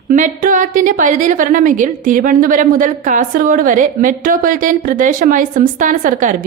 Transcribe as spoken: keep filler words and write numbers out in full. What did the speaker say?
Metro ആക്ടിന്റെ പരിധിയിൽ വരണമെങ്കിൽ തിരുവനന്തപുരം മുതൽ കാസർഗോഡ് വരെ മെട്രോപൊളിറ്റൻ പ്രദേശമായി സംസ്ഥാന സർക്കാർ.